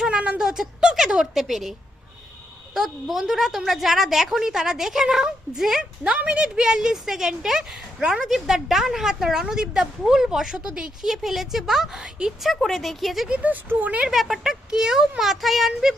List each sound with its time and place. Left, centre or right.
0.1 s a sound: centre
1.1 s speech: centre
2.7 s a woman's voice: centre
6.1 s a woman's voice: right
12.6 s speech: centre
13.2 s speech: right
14.1 s a woman's voice: centre